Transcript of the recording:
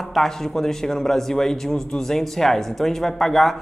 Taxa de quando ele chega no Brasil aí de uns R$ 200. Então a gente vai pagar